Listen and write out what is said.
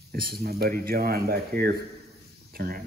This is my buddy John back here. Turn around.